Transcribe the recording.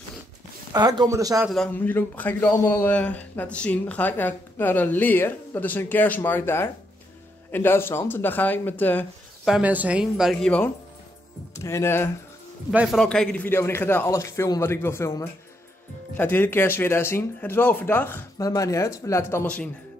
Aankomende zaterdag ga ik jullie allemaal laten zien. Dan ga ik naar de Leer. Dat is een kerstmarkt daar. In Duitsland. En daar ga ik met een paar mensen heen waar ik hier woon. En blijf vooral kijken die video, want ik ga daar alles filmen wat ik wil filmen. Ik laat de hele kerst weer daar zien. Het is wel overdag, maar dat maakt niet uit. We laten het allemaal zien.